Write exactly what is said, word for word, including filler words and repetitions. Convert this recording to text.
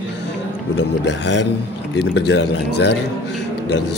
Mudah-mudahan ini berjalan lancar dan.